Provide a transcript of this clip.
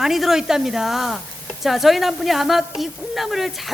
많이 들어있답니다. 자, 저희 남편이 아마 이 콩나물을 잘.